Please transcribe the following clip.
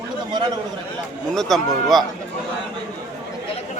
350 ரூபா.